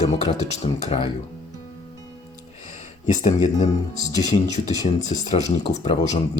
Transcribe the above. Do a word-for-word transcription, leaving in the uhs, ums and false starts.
Demokratycznym kraju. Jestem jednym z dziesięciu tysięcy strażników praworządności.